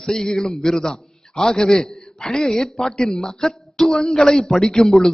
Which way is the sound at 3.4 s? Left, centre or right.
Centre.